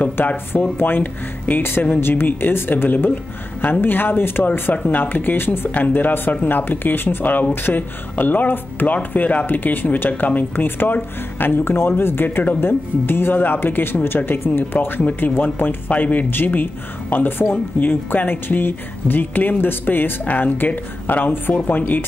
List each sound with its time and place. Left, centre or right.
0.0 s speech: left
0.5 s speech: left
16.3 s speech: left